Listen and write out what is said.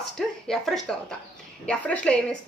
First afresh తాగుతా. ఎఫ్రెష్లో ఏం వేసుకుంటా?